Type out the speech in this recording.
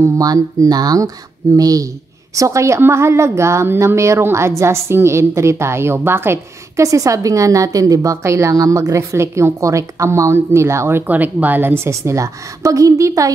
Month ng May. So, kaya mahalaga na merong adjusting entry tayo. Bakit? Kasi sabi nga natin, 'di ba, kailangan mag-reflect yung correct amount nila or correct balances nila. Pag hindi tayo